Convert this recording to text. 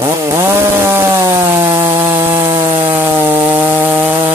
(no speech)